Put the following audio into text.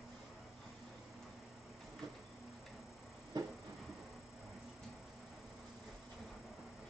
(no speech)